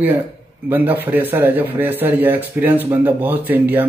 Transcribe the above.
बंदा फ्रेशर है, जब फ्रेशर या एक्सपीरियंस बंदा बहुत से इंडिया।